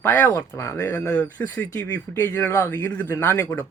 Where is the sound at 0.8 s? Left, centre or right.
Left.